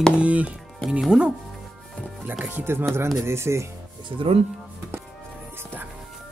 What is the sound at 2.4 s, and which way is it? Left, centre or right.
Speech, right.